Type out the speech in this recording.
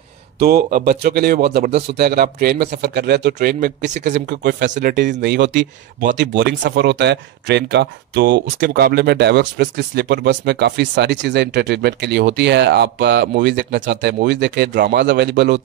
तो बच्चों के लिए भी बहुत ज़बरदस्त होता है। अगर आप ट्रेन में सफ़र कर रहे हैं तो ट्रेन में किसी किस्म की कोई फैसिलिटीज़ नहीं होती, बहुत ही बोरिंग सफ़र होता है ट्रेन का। तो उसके मुकाबले में डायवू एक्सप्रेस की स्लीपर बस में काफ़ी सारी चीज़ें इंटरटेनमेंट के लिए होती है। आप मूवीज़ देखना चाहते हैं मूवीज़ देखें, ड्रामाज अवेलेबल होते।